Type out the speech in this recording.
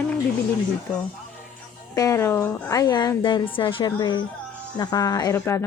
Kaming bibilin dito. Pero, ayan, dahil sa syempre, naka-aeroplano.